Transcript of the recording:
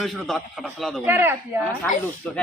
দাঁত ফাটা ফেলা দেবো। কে রে আতিয়া? আমার সার লুচ্চ।